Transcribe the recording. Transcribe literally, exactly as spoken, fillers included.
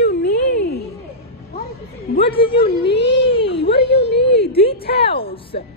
You need? What do you need? What do you need? Details.